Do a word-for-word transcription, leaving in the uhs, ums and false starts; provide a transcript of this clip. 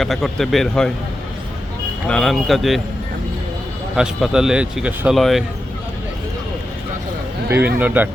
কেনাকাটা করতে বের হয় নানান কাজে, হাসপাতালে, চিকিৎসালয়ে, বিভিন্ন ডাক্তার।